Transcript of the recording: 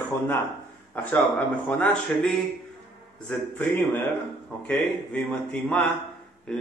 מכונה. עכשיו, המכונה שלי זה trimmer, אוקיי? והיא מתאימה.